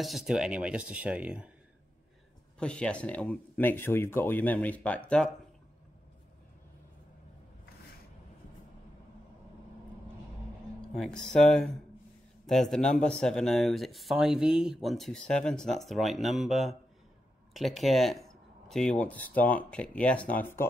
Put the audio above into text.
Let's just do it anyway, just to show you. Push yes and it'll make sure you've got all your memories backed up. Like so. There's the number 70, is it 5E127? So that's the right number. Click it. Do you want to start? Click yes. Now I've got